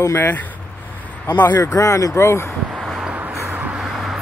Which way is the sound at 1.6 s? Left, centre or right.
Left.